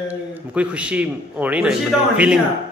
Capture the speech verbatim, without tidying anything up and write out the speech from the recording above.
कोई खुशी होनी ना, फीलिंग।